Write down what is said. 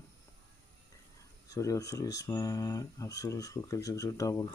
Sorry, आप sir इसमें आप सर इसको खेल सकते हो डबल।